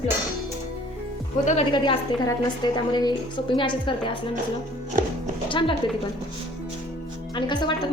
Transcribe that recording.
होतं कधी कधी असते, घरात नसते, त्यामुळे ही सोपी मी अशीच करते, असलं नसलं छान लागते ती पण. आणि कसं वाटतं.